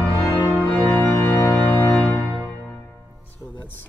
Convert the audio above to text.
So that's